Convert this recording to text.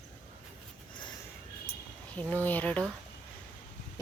ಇನ್ನೂ ಎರಡು.